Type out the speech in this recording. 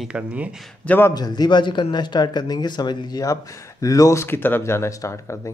करनी है। जब आप जल्दीबाजी करना स्टार्ट कर देंगे, समझ लीजिए आप लॉस की तरफ जाना स्टार्ट कर देंगे।